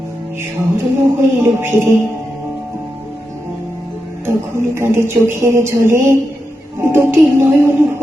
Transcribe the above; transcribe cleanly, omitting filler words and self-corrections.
স্বর্ণ হইল ফিরে। তখন কাঁদে চোখের জলে দুটি নয়ন।